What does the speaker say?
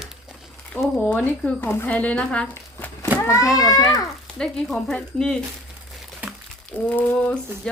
โอ้โห นี่คือของแพงเลยนะคะ ของแพงของแพงได้กินของแพงนี่ โอ้สุดยอด